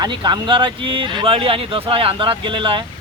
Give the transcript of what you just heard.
आणि कामगाराची दिवाळी आणि दसरा या अंधारात गेलेला आहे.